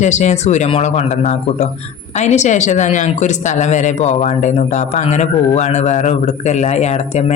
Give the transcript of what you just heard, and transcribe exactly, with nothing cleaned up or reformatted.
ശേഷം ഞാൻ സൂര്യമോളെ കൊണ്ടുവന്നാക്കൂട്ടോ. അതിന് ശേഷം ഞങ്ങൾക്കൊരു സ്ഥലം വരെ പോവാണ്ടായിരുന്നു കേട്ടോ. അപ്പം അങ്ങനെ പോവുകയാണ്, വേറെ എവിടേക്കല്ല, ഏടത്തിയമ്മ.